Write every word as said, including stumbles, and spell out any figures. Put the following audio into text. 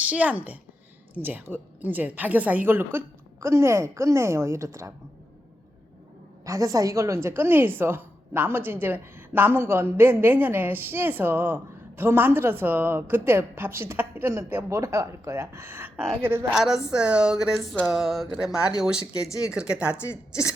씨한대. 이제 어, 이제 박 여사 이걸로 끝 끝내 끝내요 이러더라고. 박 여사 이걸로 이제 끝내 있어. 나머지 이제 남은 건 내 내년에 씨에서 더 만들어서 그때 팝시다 이러는데 뭐라고 할 거야. 아, 그래서 알았어요. 그랬어. 그래 말이 오십 개지 그렇게 다 찢, 찢.